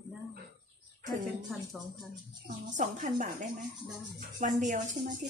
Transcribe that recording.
ได้ ให้เป็น1,000 2,000 อ๋อ2,000 บาทได้ไหม ได้ วันเดียวใช่ไหมที่